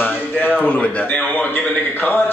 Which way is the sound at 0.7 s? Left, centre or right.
Centre.